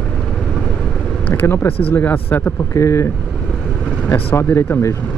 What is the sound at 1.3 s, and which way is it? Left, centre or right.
Speech, left.